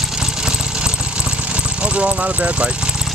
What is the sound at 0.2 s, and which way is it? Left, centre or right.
Vehicle, centre.